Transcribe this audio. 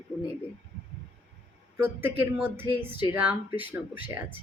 নেবে। প্রত্যেকের মধ্যেই শ্রীরামকৃষ্ণ বসে আছে।